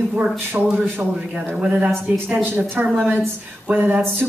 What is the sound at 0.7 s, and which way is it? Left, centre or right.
Speech, right.